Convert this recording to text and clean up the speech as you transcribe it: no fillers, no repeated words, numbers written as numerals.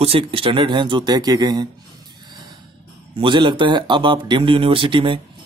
कुछ एक स्टैंडर्ड हैं जो तय किए गए हैं। मुझे लगता है अब आप डीम्ड यूनिवर्सिटी में